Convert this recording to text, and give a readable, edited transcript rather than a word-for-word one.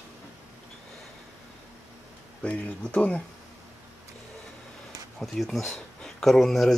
Появились бутоны. Вот идет у нас коронное.